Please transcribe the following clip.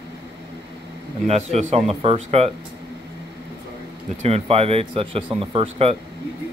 And that's just on the first cut? The 2 5/8, that's just on the first cut? You do.